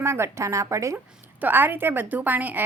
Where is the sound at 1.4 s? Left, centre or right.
Right.